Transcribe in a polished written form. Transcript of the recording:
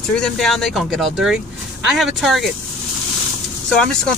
Threw them down, they gonna get all dirty. I have a target. So I'm just gonna